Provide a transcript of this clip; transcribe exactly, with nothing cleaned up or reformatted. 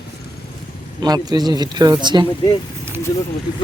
মাত্র engine fit করা হচ্ছে।